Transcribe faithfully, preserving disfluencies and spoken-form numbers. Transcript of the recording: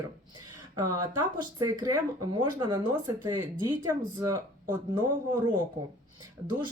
А, Також цей крем можна наносити дітям з одного року. Дуже.